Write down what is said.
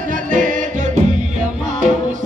جهلي جو ڏينهن مان.